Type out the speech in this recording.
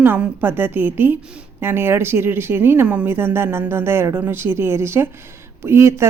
ನಮ್ಮ ಪದ್ಧತಿ ಐತಿ. ನಾನು ಎರಡು ಸೀರೆ ಇಡಿಸೀನಿ, ನಮ್ಮ ಮಮ್ಮಿದೊಂದು ನಂದೊಂದು ಎರಡೂ ಸೀರೆ ಏರಿಸೆ. ಈ ಥರ.